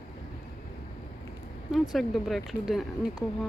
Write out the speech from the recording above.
Ну, це як добре, як люди нікого.